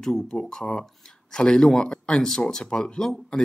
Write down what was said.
2 pawh kha thla leilungah a insawh chhe palh hlauh a ni.